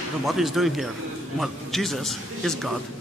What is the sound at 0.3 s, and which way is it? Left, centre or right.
A man's voice, centre.